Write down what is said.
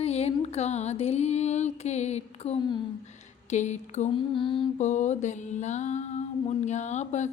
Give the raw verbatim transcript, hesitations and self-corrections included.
என் காதில் கேட்கும், கேட்கும் போதெல்லாம் உன் ஞாபகம்.